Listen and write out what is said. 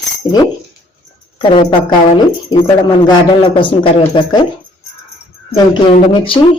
ఇది కరివేపాకు కావాలి. ఇది కూడా మన గార్డెన్లో కోసం కరివేపాకు. దీనికి ఎండుమిర్చి,